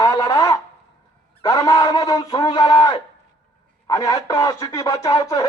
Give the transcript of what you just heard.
हा लढा करमाळमधून सुरू झालाय आणि ॲट्रॉसिटी बचावचं.